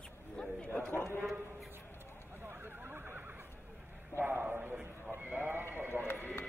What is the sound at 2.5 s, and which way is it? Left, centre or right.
Neigh, right.